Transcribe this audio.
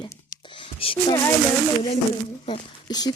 Işıktan Yine aynı dolayı göremiyorum. Heh, Işık.